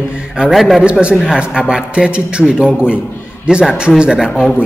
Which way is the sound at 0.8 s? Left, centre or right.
Right.